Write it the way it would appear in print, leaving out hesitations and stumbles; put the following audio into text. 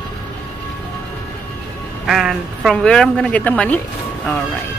And from where I'm gonna get the money? All right.